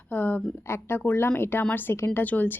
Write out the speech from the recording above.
একটা করলাম, এটা আমার সেকেন্ডটা চলছে।